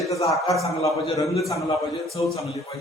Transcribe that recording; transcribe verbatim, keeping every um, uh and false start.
त्याचा आकार चांगला पाहिजे, रंग चांगला पाहिजे, चव चांगली पाहिजे.